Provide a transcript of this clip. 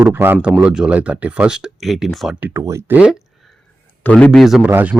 ప్రాంతంలో July 31, 1842 అయితే తొలి బీజం.